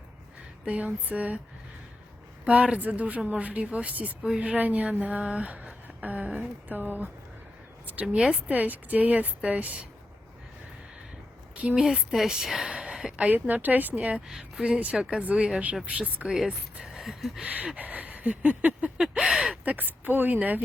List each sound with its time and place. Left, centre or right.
0.6 s speech: centre
2.4 s speech: centre
8.0 s speech: centre
11.7 s speech: centre
12.7 s a sound: centre
13.2 s speech: right
14.3 s speech: centre
16.8 s a sound: centre
17.7 s speech: right
18.9 s speech: centre
19.6 s speech: right